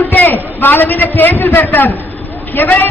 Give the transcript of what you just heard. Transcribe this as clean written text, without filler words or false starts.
ఉంటే వాళ్ళ మీద కేసులు పెడతారు. ఎవరైనా.